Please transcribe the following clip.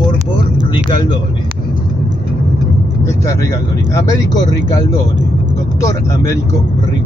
Por Ricaldoni. Esta es Ricaldoni. Américo Ricaldoni. Doctor Américo Ricaldoni.